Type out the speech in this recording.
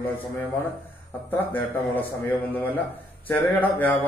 സമയമാണ്. അത്ര നേട്ടമുള്ള സമയമൊന്നുമല്ല. ചെറുകിട വ്യാപാര.